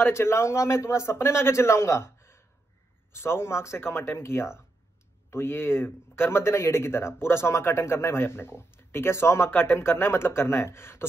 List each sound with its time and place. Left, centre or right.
0.0 s a man's voice: left